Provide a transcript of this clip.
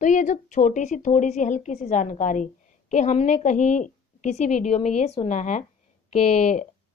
तो ये जो छोटी सी थोड़ी सी हल्की सी जानकारी कि हमने कहीं किसी वीडियो में ये सुना है कि।